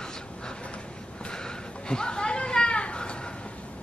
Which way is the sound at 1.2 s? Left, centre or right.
Centre.